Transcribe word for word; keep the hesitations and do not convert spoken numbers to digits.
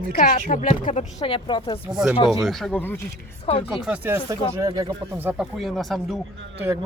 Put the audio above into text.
Taka tabletka do czyszczenia protez. No właśnie, Zębowych. Muszę go wrzucić. Schodzi Tylko kwestia jest tego, że jak ja go potem zapakuję na sam dół, to jak